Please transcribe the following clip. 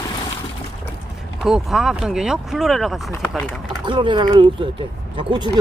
그거 광합성균이요? 클로렐라 같은 색깔이다. 아, 클로렐라는 없어요. 자, 고추.